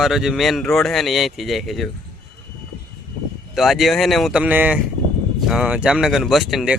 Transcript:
મારો જે main road છે ને અહીંથી જાય છે જો. તો આજે હે ને હું તમને જામનગરનું બસ સ્ટેન્ડ.